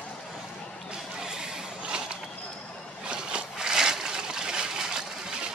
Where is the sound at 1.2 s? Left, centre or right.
Centre.